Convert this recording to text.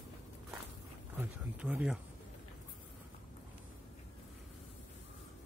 Al santuario.